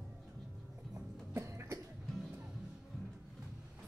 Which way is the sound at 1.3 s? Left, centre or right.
Right.